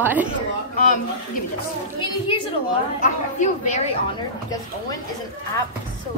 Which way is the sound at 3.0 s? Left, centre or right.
Left.